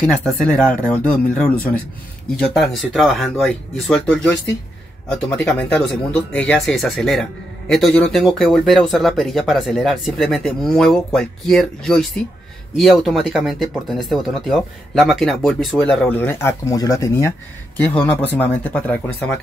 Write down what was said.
Máquina está acelerada alrededor de 2000 revoluciones y yo estoy trabajando ahí y suelto el joystick, automáticamente a los segundos ella se desacelera. Entonces yo no tengo que volver a usar la perilla para acelerar, simplemente muevo cualquier joystick y automáticamente, por tener este botón activado, la máquina vuelve y sube las revoluciones a como yo la tenía, que fueron aproximadamente para traer con esta máquina.